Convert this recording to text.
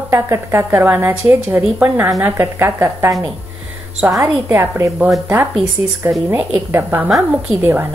મોટા કટકા કરવાના છે, જરી પણ નાના કટકા કરતા નહીં. સો આ રીતે આપણે બધા પીસીસ કરીને એક ડબ્બામાં મૂકી દેવાના.